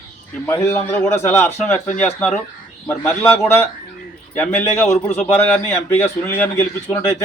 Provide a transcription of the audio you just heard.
ఈ మహిళలందరూ కూడా చాలా హర్షం వ్యక్తం చేస్తున్నారు. మరి మరలా కూడా ఎమ్మెల్యేగా వరుపుల సుబ్బారావు గారిని, ఎంపీగా సునీల్ గారిని గెలిపించుకున్నట్టయితే.